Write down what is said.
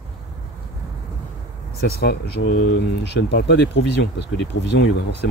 Ça sera, je ne parle pas des provisions, parce que les provisions, il va forcément